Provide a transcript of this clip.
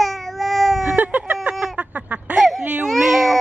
Liêu liêu.